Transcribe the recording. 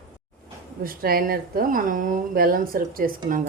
ఇప్పుడు స్ట్రైనర్తో మనం బెల్లం సిరప్ చేసుకున్నాం.